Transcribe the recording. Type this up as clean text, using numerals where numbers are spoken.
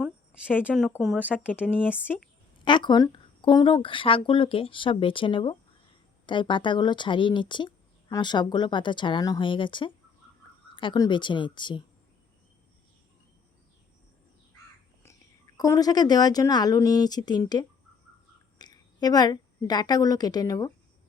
সেই জন্য কুমড়ো শাক কেটে নিয়ে এসেছি। এখন কুমড়ো শাকগুলোকে সব বেছে নেব, তাই পাতাগুলো ছাড়িয়ে নিচ্ছি। আমার সবগুলো পাতা ছাড়ানো হয়ে গেছে, এখন বেছে নিচ্ছি। কুমড়ো শাকে দেওয়ার জন্য আলু নিয়ে নিচ্ছি 3টে। এবার ডাঁটাগুলো কেটে নেব।